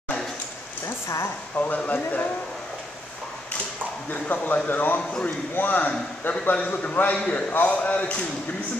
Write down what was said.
That's hot. Hold that like that. You get a couple like that on three. One. Everybody's looking right here. All attitude. Give me some.